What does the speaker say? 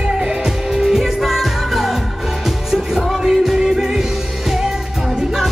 Here's my number, so call me maybe.